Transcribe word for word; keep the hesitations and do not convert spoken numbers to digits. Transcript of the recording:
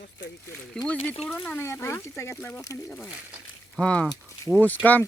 ती ऊस बी तोडून ना नाही आता चिचा घेतला बाखानी का बाहेर. हां, ऊस काम.